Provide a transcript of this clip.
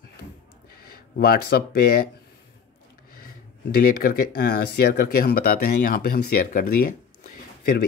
WhatsApp पे delete करके share करके हम बताते हैं। यहाँ पे हम शेयर कर दिए, फिर भी।